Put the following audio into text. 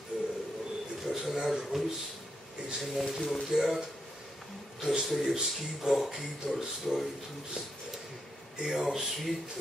Des personnages russes, et c'est monté au théâtre, Dostoïevski, Gorky, Tolstoï, tous. Et ensuite,